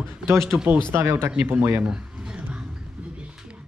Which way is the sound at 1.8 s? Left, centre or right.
Centre.